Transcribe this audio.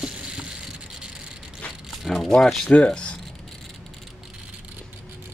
Now watch this.